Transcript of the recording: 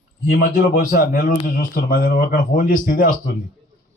ఈ మధ్యలో బహుశా నెల రోజులు చూస్తున్నాం, మరి ఎవరికైనా ఫోన్ చేస్తే ఇదే వస్తుంది.